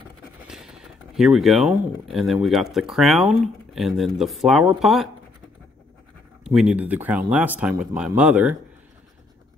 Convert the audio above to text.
Here we go. And then we got the crown and then the flower pot. We needed the crown last time with my mother.